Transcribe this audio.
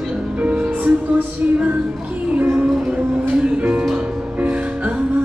少しは器用に。